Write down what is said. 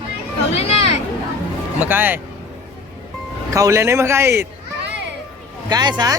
मग काय खावल्या नाही? मग काय काय सांग.